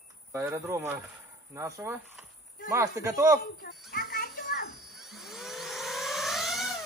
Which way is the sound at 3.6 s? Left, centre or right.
Left.